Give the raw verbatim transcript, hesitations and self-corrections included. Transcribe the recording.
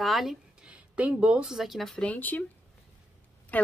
Tem bolsos aqui na frente.